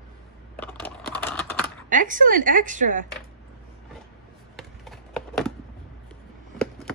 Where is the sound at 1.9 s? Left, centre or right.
Right.